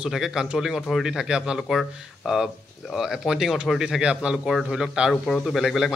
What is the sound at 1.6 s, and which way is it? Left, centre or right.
Speech, centre.